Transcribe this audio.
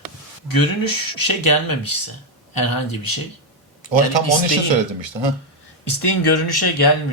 Görünüşe gelmemişse herhangi bir şey. Yani O tam onun için söyledim işte. Ha. İsteğin görünüşe gelmiyor.